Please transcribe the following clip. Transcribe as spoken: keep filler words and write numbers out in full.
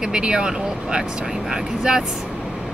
A video on Olaplex talking about it, because that's